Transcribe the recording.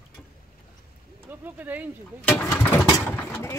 Look, look at the engine.